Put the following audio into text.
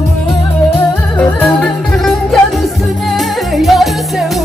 Gel üstüne yar.